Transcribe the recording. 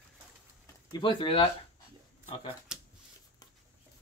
You play 3 of that? Yeah. Okay.